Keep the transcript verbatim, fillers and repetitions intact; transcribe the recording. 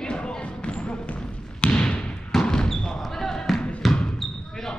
别动。